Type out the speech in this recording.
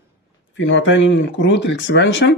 في نوع تاني من الكروت ال expansion.